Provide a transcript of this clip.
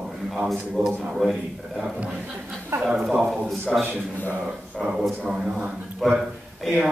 And obviously Will's not ready at that point to have a thoughtful discussion about what's going on. But, you know,